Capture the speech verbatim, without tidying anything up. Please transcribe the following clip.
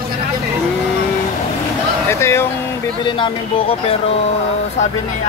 Mm, ito yung bibili namin buko pero sabi ni